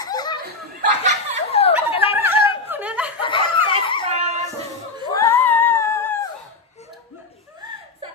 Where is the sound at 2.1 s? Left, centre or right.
Centre.